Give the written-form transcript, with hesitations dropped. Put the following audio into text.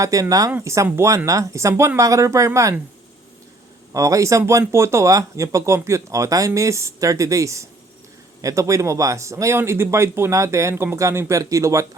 Natin ng isang buwan na. Isang buwan, mga ka-repairman. Okay, isang buwan po to ah, yung pag-compute. O, time is 30 days. Ito po yung lumabas. Ngayon, i-divide po natin kung magkano yung per kilowatt.